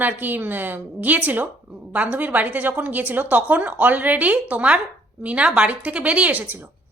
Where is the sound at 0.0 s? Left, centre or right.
Right.